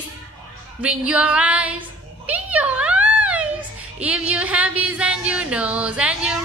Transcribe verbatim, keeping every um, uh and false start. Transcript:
Bring your eyes, bring your eyes. If you happy and you know and you.